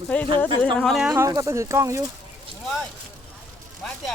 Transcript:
เฮ้ยเธอถือเห็นเขาเนี่ยเขาก็ถือกล้องอยู่ มาจ้ะ